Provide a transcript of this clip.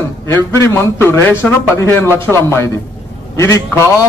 Every month ration 15 లక్షలమ్మా. ఇది.